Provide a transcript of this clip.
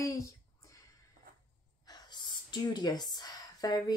Studious, very